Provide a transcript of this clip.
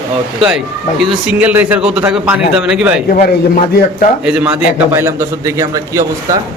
ওকে ভাই, কিছু single racer কত থাকবে পানির দামে নাকি ভাই? একেবারে এই যে মাদি একটা, এই যে মাদি একটা পাইলাম দর্শক, দেখি আমরা কি অবস্থা।